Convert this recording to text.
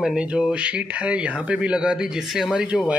मैंने जो शीट है यहाँ पे भी लगा दी, जिससे हमारी जो वायर।